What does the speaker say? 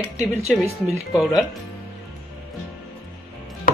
1 table চামচ milk powder.